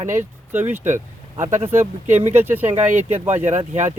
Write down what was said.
खाण्या चविष्ट. आता कसं केमिकलच्या शेंगा येतात बाजारात, ह्या.